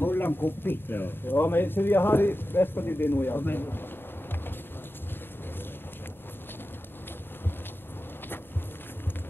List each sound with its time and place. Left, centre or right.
0.0 s speech: left